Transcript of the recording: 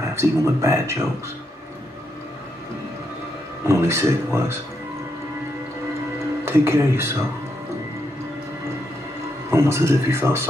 Laughs, even with bad jokes. All he said was, "Take care of yourself." Almost as if he felt